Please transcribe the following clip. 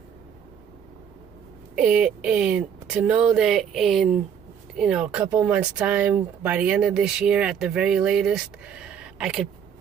And to know that in, you know, a couple months' time, by the end of this year at the very latest, I could